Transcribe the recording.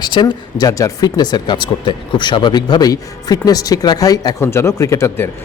আসছেন যার যার ফিটনেসের কাজ করতে। খুব স্বাভাবিকভাবেই ফিটনেস ঠিক রাখাই এখন যেন ক্রিকেটারদের।